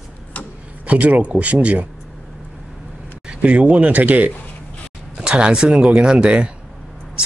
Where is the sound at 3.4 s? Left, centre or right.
Right.